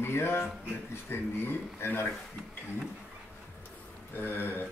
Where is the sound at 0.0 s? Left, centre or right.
Left.